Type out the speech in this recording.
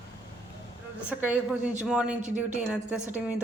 सकाळी फौजींची मॉर्निंगची ड्युटी आहे ना, तर त्यासाठी मी.